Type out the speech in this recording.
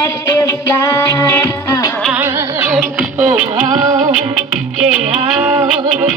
Is life. Oh, yeah.